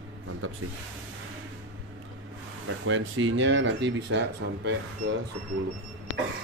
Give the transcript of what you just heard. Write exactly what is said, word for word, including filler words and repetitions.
Mantap sih. Frekuensinya nanti bisa sampai ke sepuluh.